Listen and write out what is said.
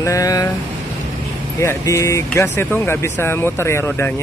Nah, ya di gas itu nggak bisa muter ya rodanya.